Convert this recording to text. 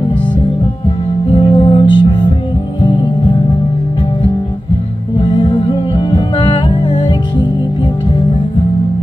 You said you want your freedom. Well, who am I to keep you down?